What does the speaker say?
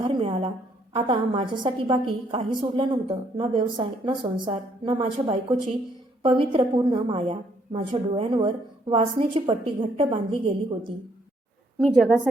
मिळाला. आता माझ्यासाठी बाकी काहीच उरलं नव्हतं. ना व्यवसाय, ना संसार, ना माझ्या बायकोची पवित्रपूर्ण माया. माझ्या डोळ्यांवर वासनेची पट्टी घट्ट बांधली गेली होती. मी जगासाठी.